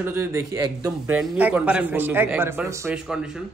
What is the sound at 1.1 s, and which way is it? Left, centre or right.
A man's voice, centre.